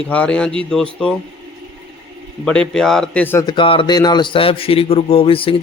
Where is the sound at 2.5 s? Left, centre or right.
Centre.